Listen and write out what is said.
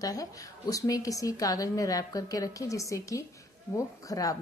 है उसमें किसी कागज़ में रैप करके रखिए जिससे कि वो ख़राब।